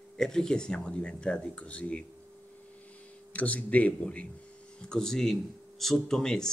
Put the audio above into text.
E perché siamo diventati così, così deboli, così sottomessi?